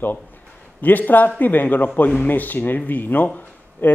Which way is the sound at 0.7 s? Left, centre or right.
Left.